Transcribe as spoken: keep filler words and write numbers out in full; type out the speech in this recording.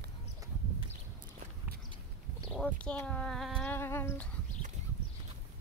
Looking around.